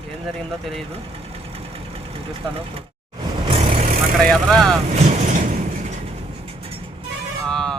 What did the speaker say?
ఏం జరిగిందో తెలియదు, చూపిస్తాను. అక్కడ ఎదర.